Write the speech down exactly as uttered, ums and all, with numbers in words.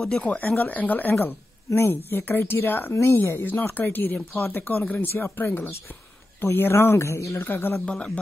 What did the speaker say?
देखो angle angle angle नहीं, ये क्राइटेरिया नहीं है, is not criterion for the congruency of triangles. तो ये रॉन्ग है, ये लड़का गलत।